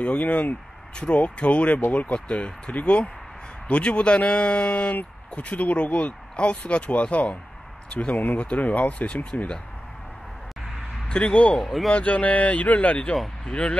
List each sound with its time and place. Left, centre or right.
0.0 s speech: left
11.1 s speech: centre
11.5 s speech: centre
11.9 s speech: left